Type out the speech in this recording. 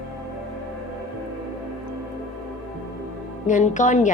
เงินก้อนใหญ